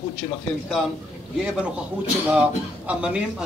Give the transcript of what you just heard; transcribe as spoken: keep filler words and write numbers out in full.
שלכם כאן, גאה בנוכחות של האמנים.